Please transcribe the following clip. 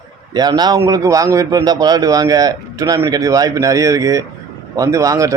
ஏன்னா உங்களுக்கு வாங்க விருப்பம் இருந்தால் பலாட்டு வாங்க. டூனா மீன் கிடைக்க வாய்ப்பு நிறைய இருக்குது. வந்து வாங்க.